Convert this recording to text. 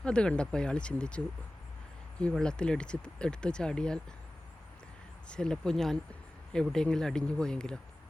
അത് കണ്ടപ്പോൾ അയാൾ ചിന്തിച്ചു, ഈ വെള്ളത്തിലടിച്ച് എടുത്ത് ചാടിയാൽ ചിലപ്പോൾ ഞാൻ എവിടെയെങ്കിലും അടിഞ്ഞു പോയെങ്കിലോ.